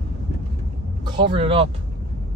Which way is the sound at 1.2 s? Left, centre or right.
Centre.